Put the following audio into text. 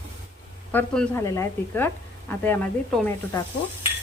परतून झालेला आहे तिखट. आता यामध्ये टोमॅटो टाकू.